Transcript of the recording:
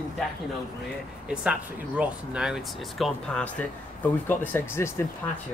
Decking over here, it's absolutely rotten now, it's gone past it, but we've got this existing patio.